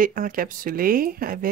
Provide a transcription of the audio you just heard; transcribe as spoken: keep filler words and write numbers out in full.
Encapsulé avec.